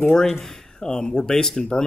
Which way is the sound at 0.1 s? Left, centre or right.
Centre.